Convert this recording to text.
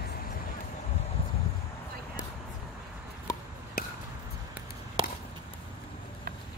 (no speech)